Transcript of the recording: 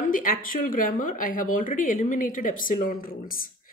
From the actual grammar, I have already eliminated epsilon rules.